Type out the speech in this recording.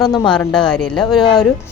ഒന്നും മാറേണ്ട കാര്യമില്ല. ഒരു.